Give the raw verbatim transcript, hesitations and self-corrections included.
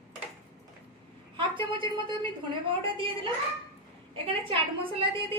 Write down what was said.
Half চামচের মতো আমি ধনে পাউডার দিয়ে দিলাম। এখানে চাট মশলা দিয়ে।